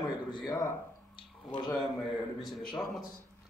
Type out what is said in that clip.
Друзья, уважаемые любители шахмат,